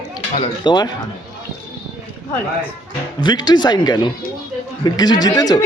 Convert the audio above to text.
তোমার victory sign কেন? কিছু জিতেছো?